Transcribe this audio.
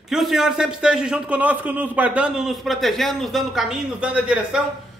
Que o Senhor sempre esteja junto conosco, nos guardando, nos protegendo, nos dando caminho, nos dando a direção.